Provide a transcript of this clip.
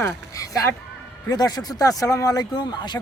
প্রিয় দর্শক শ্রোতা, আসসালামু আলাইকুম। আশা